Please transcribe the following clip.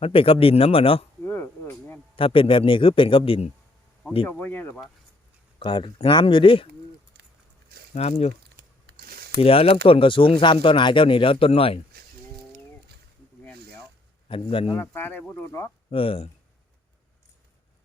มันเป็นกับดินนำอะเนาะ เออ เออ แม่น ถ้าเป็นแบบนี้คือเป็นกับดิน ของเจ้าบ่ใหญ่หรอวะ ก็งามอยู่ดิ งามอยู่ ทีเดียวลำต้นก็สูงซ้ำต้นหนาเจ้านี่แล้วต้นน้อย โอ้ มันก็แม่นแล้ว อันมัน รักษาได้บ่โดนดอก เออ